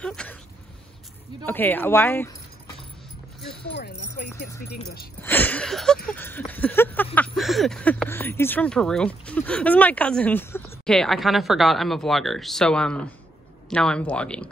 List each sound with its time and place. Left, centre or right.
0.0 s a sound: centre
1.4 s speech: centre
3.7 s speech: left
5.2 s speech: centre